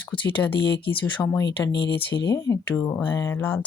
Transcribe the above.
কুচিটা দিয়ে কিছু সময় এটা নেড়ে ছেড়ে একটু লাল।